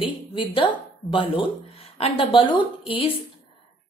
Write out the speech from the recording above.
With the balloon, and the balloon is